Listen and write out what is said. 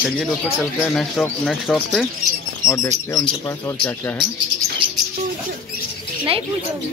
चलिए दोस्तों चलते हैं नेक्स्ट शॉप पे और देखते हैं उनके पास और क्या क्या है। नहीं पूछो।